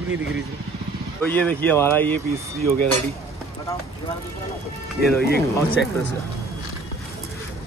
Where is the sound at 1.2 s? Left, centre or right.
Centre.